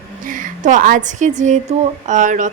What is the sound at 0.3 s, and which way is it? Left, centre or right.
A woman's voice, right.